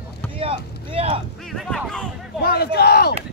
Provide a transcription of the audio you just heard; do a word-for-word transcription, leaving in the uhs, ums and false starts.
D up, D up. Come on, let's go.